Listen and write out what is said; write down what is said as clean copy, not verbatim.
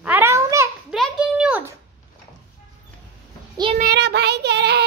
आ रहा हूँ मैं, ब्रेकिंग न्यूज। ये मेरा भाई कह रहा है।